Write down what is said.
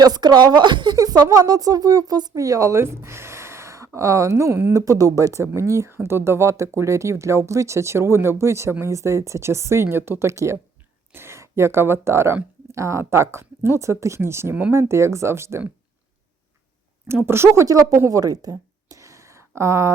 Яскрава. Сама над собою посміялась. Ну, не подобається мені додавати кольорів для обличчя, червоне обличчя, мені здається, чи синє, то таке, як аватара. Так, ну це технічні моменти, як завжди. Про що хотіла поговорити?